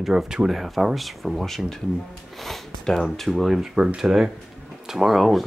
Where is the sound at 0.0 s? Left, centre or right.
Centre.